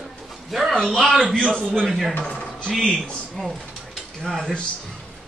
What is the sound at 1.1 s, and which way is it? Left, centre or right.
Speech, centre.